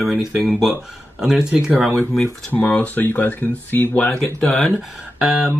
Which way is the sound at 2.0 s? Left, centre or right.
Centre.